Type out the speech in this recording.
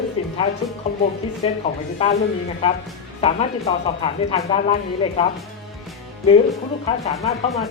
สินค้าชุด combo kit set ของ Makita รุ่นนี้นะครับ สามารถติดต่อสอบถามได้ทางด้านล่างนี้เลยครับ หรือคุณลูกค้าสามารถเข้ามา